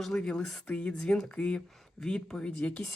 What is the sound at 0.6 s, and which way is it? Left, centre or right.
Speech, left.